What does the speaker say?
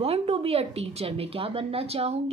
Want to be a teacher, मैं क्या बनना चाहूँगी?